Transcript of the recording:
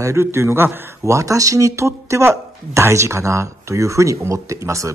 えるっていうのが私にとっては大事かなというふうに思っています。